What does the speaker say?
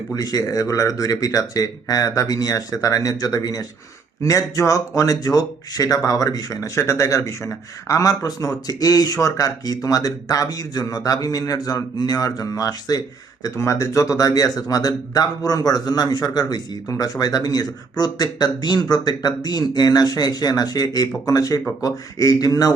পুলিশে এগুলার দৌড়ে পিটাচ্ছে। হ্যাঁ, দাবি নিয়ে আসছে, তারা ন্যায্য দাবি নিয়ে আসছে। ন্যায্য হোক অন্যায্য হোক সেটা ভাবার বিষয় না, সেটা দেখার বিষয় না। আমার প্রশ্ন হচ্ছে, এই সরকার কি তোমাদের দাবির জন্য, দাবি মেনে নেওয়ার জন্য আসছে? যে তোমাদের যত দাবি আছে তোমাদের দাবি পূরণ করার জন্য আমি সরকার হয়েছি, তোমরা সবাই দাবি নিয়ে এসো। প্রত্যেকটা দিন প্রত্যেকটা দিন এ না সে, সে না সে, এই পক্ষ না সেই পক্ষ, এই টিম না।